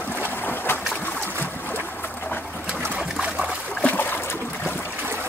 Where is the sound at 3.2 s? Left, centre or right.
Centre.